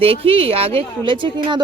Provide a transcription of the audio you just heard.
দেখি আগে খুলেছে কিনা।